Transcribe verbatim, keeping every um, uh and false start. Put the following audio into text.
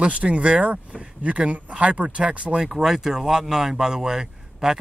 Listing there. You can hypertext link right there, lot nine, by the way. Back.